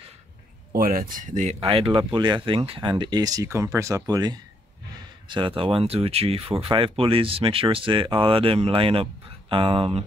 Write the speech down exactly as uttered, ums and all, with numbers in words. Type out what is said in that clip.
What that? The idler pulley, I think, and the A C compressor pulley. So that are one, two, three, four, five pulleys. Make sure say all of them line up um,